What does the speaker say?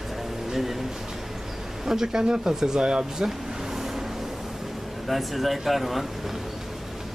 Ne diyelim? Önce kendini tanıt Sezai abi bize. Ben Sezai Kahraman.